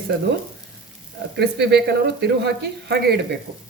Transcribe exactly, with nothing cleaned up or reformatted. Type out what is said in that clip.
ಅದು ಕ್ರಿಸ್ಪಿ ಬೇಕನ್ನೋರು ತಿರುವು ಹಾಕಿ ಹಾಗೆ ಇಡಬೇಕು.